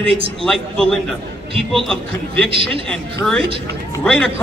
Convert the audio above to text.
Like Belinda, people of conviction and courage right across.